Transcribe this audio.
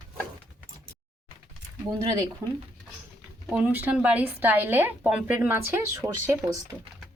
বন্ধুরা দেখুন, অনুষ্ঠান বাড়ির স্টাইলে পমফ্রেট মাছের সর্ষে পোস্ত।